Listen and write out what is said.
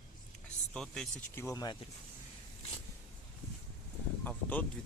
100 тисяч кілометрів. Авто.